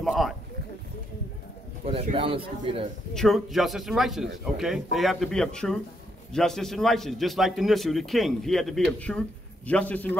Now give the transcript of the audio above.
Ma'at. For that balance to be there. Truth, justice, and righteousness, okay? They have to be of truth, justice, and righteousness. Just like the Nisu, the king, he had to be of truth, justice, and